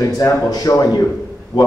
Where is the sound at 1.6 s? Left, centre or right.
Left.